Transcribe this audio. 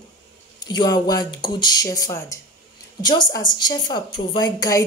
You are our good shepherd. Just as shepherd provide guidance.